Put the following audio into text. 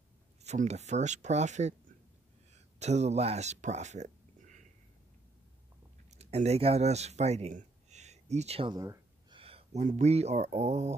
From the first prophet to the last prophet. And they got us fighting each other when we are all